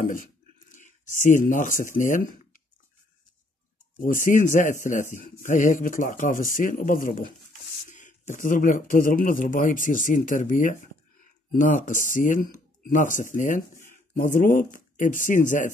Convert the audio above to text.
س ناقص 2 وس زائد 3، هاي هيك بيطلع قاف السين وبضربه، بدك تضرب نضربه، هاي بصير س تربيع ناقص س ناقص 2 مضروب بس زائد.